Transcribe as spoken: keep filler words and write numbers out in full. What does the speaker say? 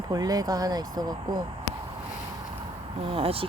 벌레가 하나 있어갖고 어, 아직.